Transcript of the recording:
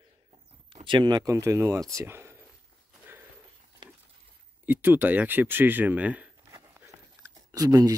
Ciemna kontynuacja. I tutaj, jak się przyjrzymy, będzie.